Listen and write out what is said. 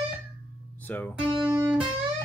So.